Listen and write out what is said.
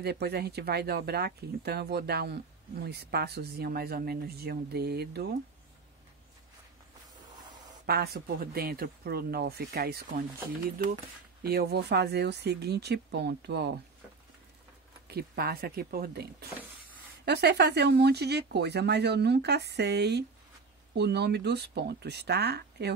Depois a gente vai dobrar aqui. Então, eu vou dar um espaçozinho mais ou menos de um dedo. Passo por dentro pro nó ficar escondido. E eu vou fazer o seguinte ponto, ó. Que passa aqui por dentro. Eu sei fazer um monte de coisa, mas eu nunca sei o nome dos pontos, tá? Eu